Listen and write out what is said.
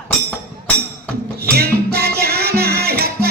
ಇಂಥ ಜನ.